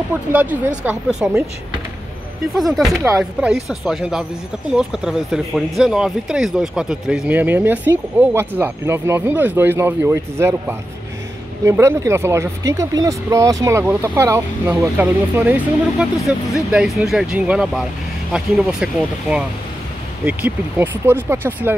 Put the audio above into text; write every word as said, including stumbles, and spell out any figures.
Oportunidade de ver esse carro pessoalmente e fazer um test drive. Para isso é só agendar a visita conosco através do telefone dezenove três dois quatro três seis seis seis cinco ou WhatsApp nove nove um dois dois nove oito zero quatro. Lembrando que nossa loja fica em Campinas, próximo à Lagoa do Taquaral, na rua Carolina Florêncio, número quatrocentos e dez, no Jardim Guanabara. Aqui ainda você conta com a equipe de consultores para te auxiliar.